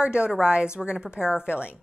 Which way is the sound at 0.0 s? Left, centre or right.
Right.